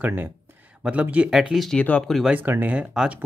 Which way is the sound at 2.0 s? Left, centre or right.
Centre.